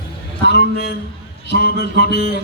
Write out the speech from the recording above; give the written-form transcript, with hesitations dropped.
তারুণ্যের সমাবেশ ঘটে।